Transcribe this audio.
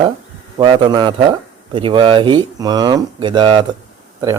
വാതനാഥ പരിവാഹി മാം ഗദാത്. ഇത്രയാണ്.